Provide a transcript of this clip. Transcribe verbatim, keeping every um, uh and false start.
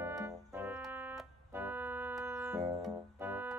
(no speech)